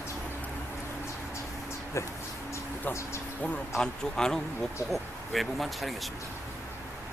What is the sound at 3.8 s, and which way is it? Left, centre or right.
Speech, centre.